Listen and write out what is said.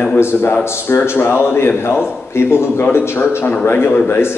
It was about spirituality and health, people who go to church on a regular basis.